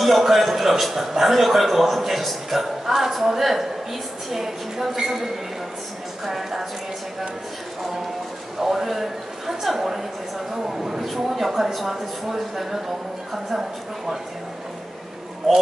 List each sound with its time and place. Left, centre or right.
0.0 s a man's voice: centre
8.5 s a man's voice: centre